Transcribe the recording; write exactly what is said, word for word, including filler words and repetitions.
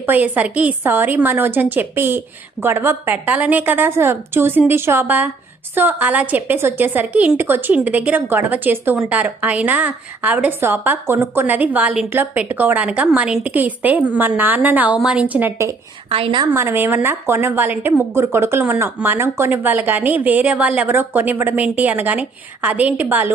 వెళ్ళిపోయేసరికి sorry Manoj అని చెప్పి గొడవ పెట్టాలనే కదా చూసింది శోభ. సో అలా చెప్పేసి వచ్చేసరికి ఇంటికి వచ్చి ఇంటి దగ్గర గొడవ చేస్తూ ఉంటారు. అయినా ఆవిడ సోఫా కొనుక్కున్నది వాళ్ళ ఇంట్లో పెట్టుకోవడానిక, మన ఇంటికి ఇస్తే మా నాన్నను అవమానించినట్టే. అయినా మనం ఏమన్నా కొనివ్వాలంటే ముగ్గురు కొడుకులు ఉన్నాం, మనం కొనివ్వాలి కానీ వేరే వాళ్ళు ఎవరో కొనివ్వడం ఏంటి అనగానే, అదేంటి బాలు?